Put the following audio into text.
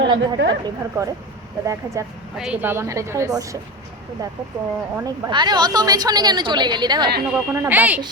ধারটা prefer করে। তো দেখা যাক আজকে বাবান কোথায় বসে। তো দেখো অনেক আরে অত পেছনে কেন চলে গেলি? দেখো। কখনো কখনো না বাসের।